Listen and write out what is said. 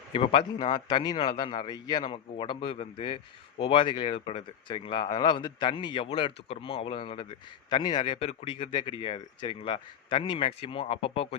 இப்போ பார்த்தீங்கன்னா தண்ணினால தான் நிறைய நமக்கு உடம்பு வந்து உபாதைகள் ஏற்படுது, சரிங்களா? அதனால் வந்து தண்ணி எவ்வளோ எடுத்துக்கிறோமோ அவ்வளோ நல்லது. தண்ணி நிறைய பேர் குடிக்கிறதே கிடையாது, சரிங்களா? தண்ணி மேக்ஸிமம் அப்பப்போ கொஞ்சம்.